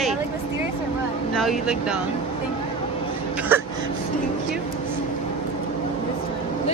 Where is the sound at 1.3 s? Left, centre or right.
Centre.